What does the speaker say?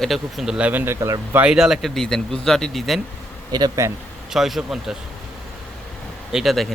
এটা খুব সুন্দর, lavender colour, viral একটা ডিজাইন, গুজরাটি ডিজাইন। এটা প্যান্ট 650। এটা দেখেন।